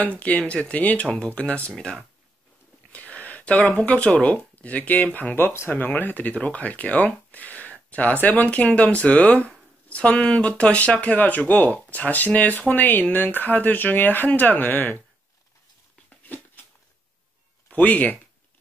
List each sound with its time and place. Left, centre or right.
0.0 s speech: left
2.9 s speech: left
9.8 s a sound: left
10.2 s speech: left
17.6 s speech: left